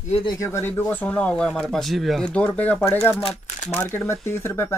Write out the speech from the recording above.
ये देखिए गरीबी को सोना होगा हमारे पास। जी भैया। ये 2 रुपए का पड़ेगा, मार्केट में 30 रुपए।